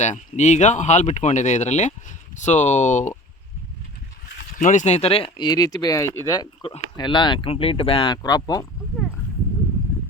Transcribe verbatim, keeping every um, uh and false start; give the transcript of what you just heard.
ಈಗ ಹಾಲು ಬಿಟ್ಕೊಂಡಿದೆ ಇದರಲ್ಲಿ. ಸೊ ನೋಡಿ ಸ್ನೇಹಿತರೆ, ಈ ರೀತಿ ಬೆ ಇದೆ ಎಲ್ಲ ಕಂಪ್ಲೀಟ್ ಬ್ಯಾ ಕ್ರಾಪು.